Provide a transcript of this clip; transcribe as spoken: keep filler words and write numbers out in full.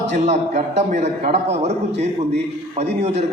జిల్లా గడ్డ మీద గడప వరకు చేరుకుంది. పది నియోజకవర్గాలు.